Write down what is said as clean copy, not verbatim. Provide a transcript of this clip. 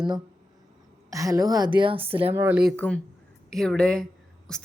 Hello Hadiya, അസ്സലാമു അലൈക്കും. എവിടെ?